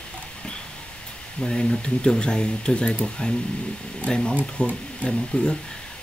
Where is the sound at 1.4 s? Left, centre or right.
Centre.